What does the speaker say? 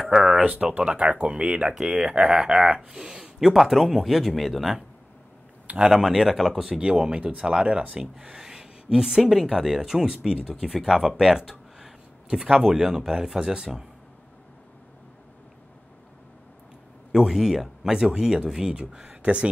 Estou toda carcomida aqui. E o patrão morria de medo, né? Era a maneira que ela conseguia o aumento de salário, era assim. E sem brincadeira, tinha um espírito que ficava perto, que ficava olhando para ela e fazia assim, ó. Eu ria, mas eu ria do vídeo, que assim,